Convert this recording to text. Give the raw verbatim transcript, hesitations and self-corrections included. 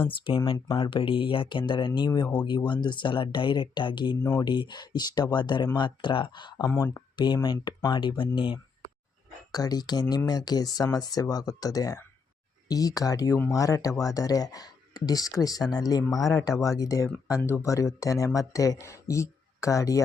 Payment ಮಾಡಬೇಡಿ, ಯಾಕೆಂದರೆ ನೀವೇ ಹೋಗಿ ಒಂದು ಸಲ ಡೈರೆಕ್ಟಾಗಿ ನೋಡಿ, ಇಷ್ಟವಾದರೆ ಮಾತ್ರ ಅಮೌಂಟ್ ಪೇಮೆಂಟ್ ಮಾಡಿ ಬನ್ನಿ. ಕಡೆಗೆ ನಿಮಗೆ ಸಮಸ್ಯೆವಾಗುತ್ತದೆ. ಈ ಗಾಡಿಯು ಮಾರಾಟವಾದರೆ ಡಿಸ್ಕ್ರಿಪ್ಷನಲ್ಲಿ ಮಾರಾಟವಾಗಿದೆ ಎಂದು ಬರೆಯುತ್ತೇನೆ. ಮತ್ತು ಈ ಗಾಡಿಯ.